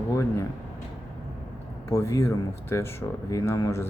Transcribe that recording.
Сьогодні повіримо в те, що війна може.